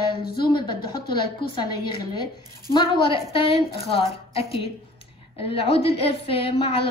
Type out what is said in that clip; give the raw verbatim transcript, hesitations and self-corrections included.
الزوم اللي بدي احطه للكوسه ليغلي، مع ورقتين غار أكيد، العود القرفه مع.